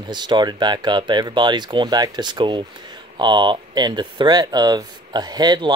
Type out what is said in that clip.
Has started back up. Everybody's going back to school. And the threat of a headlight.